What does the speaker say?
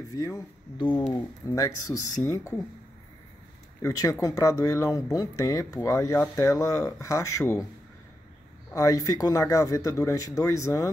Review do Nexus 5. Eu tinha comprado ele há um bom tempo, aí a tela rachou. Aí ficou na gaveta durante 2 anos.